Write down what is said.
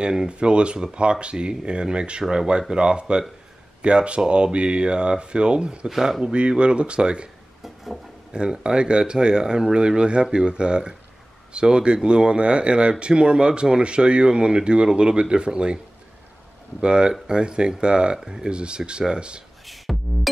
And fill this with epoxy and make sure I wipe it off, but gaps will all be filled, but that will be what it looks like. And I gotta tell you, I'm really, really happy with that. So we'll get glue on that. And I have two more mugs I want to show you. I'm going to do it a little bit differently, but I think that is a success.